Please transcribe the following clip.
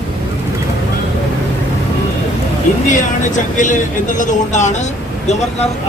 ഇന്ത്യയാണ് ചങ്കില് എന്നുള്ളത് കൊണ്ടാണ് ഗവർണർ.